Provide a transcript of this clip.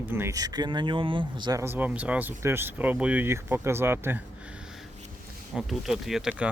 Дрібнички на ньому. Зараз вам зразу теж спробую їх показати. Отут от є така.